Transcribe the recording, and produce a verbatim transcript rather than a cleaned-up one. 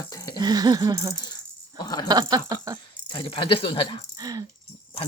같아. 어, 알았다. 자, 이제 반대손 하자.